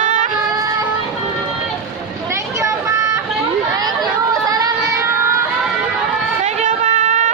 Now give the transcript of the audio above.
Thank you, Opa. Thank you. Salam. Thank you, Opa.